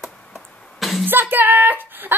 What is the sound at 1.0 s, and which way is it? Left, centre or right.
Music, right.